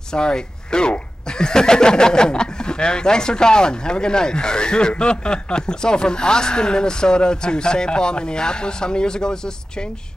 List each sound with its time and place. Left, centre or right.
0.1 s speech: centre